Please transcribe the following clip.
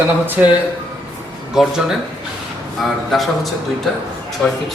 হচ্ছে গর্জনের, আর ডাসা হচ্ছে দুইটা, 6 ফিট।